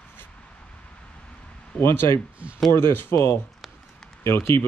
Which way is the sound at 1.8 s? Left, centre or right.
Left.